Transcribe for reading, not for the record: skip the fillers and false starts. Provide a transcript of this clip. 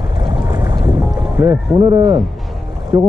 네, 오늘은 조금